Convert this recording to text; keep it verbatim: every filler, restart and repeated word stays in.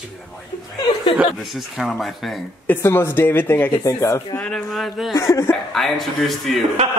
This is kind of my thing. It's the most David thing I could think of. Kind of my thing. I introduce to you.